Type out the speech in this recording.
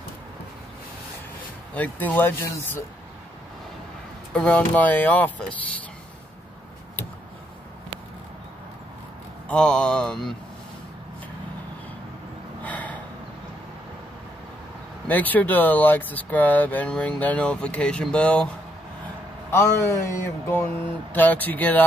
Like the ledges around my office. Make sure to like, subscribe, and ring that notification bell. I am going to actually get out.